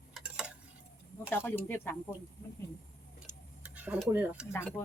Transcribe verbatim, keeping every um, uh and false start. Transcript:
ลูกสาวเขาอยู่กรุงเทพสามคน สามคนเลยเหรอ สามคน